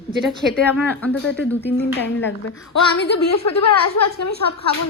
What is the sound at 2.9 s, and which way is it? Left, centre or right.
Speech, left.